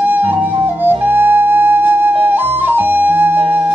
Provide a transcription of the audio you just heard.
(no speech)